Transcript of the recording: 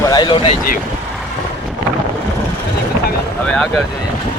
આયલો નહીં જીવ. હવે આગળ જોઈએ.